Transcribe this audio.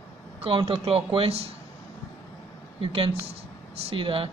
Counterclockwise, you can see that.